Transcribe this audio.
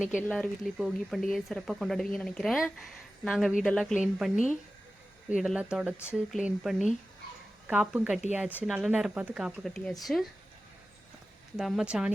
இன்றைக்கி எல்லோரும் வீட்லேயும் போகி பண்டிகையை சிறப்பாக கொண்டாடுவீங்கன்னு நினைக்கிறேன். நாங்கள் வீடெல்லாம் க்ளீன் பண்ணி, வீடெல்லாம் தொடச்சி க்ளீன் பண்ணி காப்பும் கட்டியாச்சு. நல்ல நேரம் பார்த்து காப்பு கட்டியாச்சு. இந்த அம்மா சாணி.